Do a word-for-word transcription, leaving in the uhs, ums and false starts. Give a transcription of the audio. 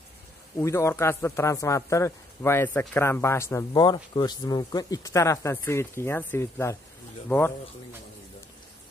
Uyda orqasida transformator va esa kran башня bor, ko'rishingiz mumkin. Ikki tarafdan свет kelgan, свет lar bor.